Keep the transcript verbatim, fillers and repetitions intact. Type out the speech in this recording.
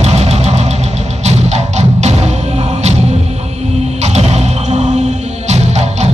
(no speech)